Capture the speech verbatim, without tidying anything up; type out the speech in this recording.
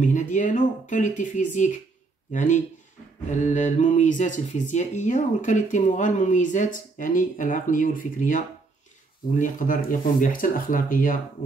المهنة ديالو، qualités physiques يعني المميزات الفيزيائية، وال qualités morales المميزات يعني العقلية والفكريه واللي يقدر يقوم بها حتى الأخلاقية.